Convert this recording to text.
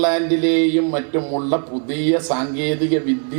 ലാൻഡിലെയും മറ്റുമുള്ള പുതിയ സാങ്കേതിക വിദ്യ.